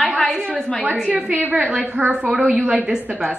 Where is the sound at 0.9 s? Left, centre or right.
Right.